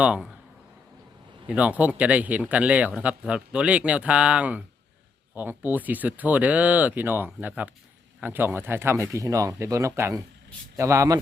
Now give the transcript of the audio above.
อง พี่น้องคงจะได้เห็นกันแล้วนะครับสำหรับตัวเลขแนวทาง ของปู่ศรีสุทโธเด้อพี่น้องนะครับทางช่องเอาไทยทำให้พี่น้องได้เบิ่งน้ำกัน แต่ว่ามัน